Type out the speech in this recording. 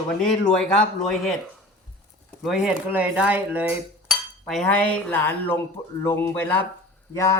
วันนี้รวยครับรวยเห็ด รวยเห็ดก็เลยได้เลย ไปให้หลานลงไปรับย่า